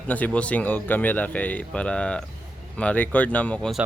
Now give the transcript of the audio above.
Na si Bossing og kamera kay para ma-record na mo kung sa.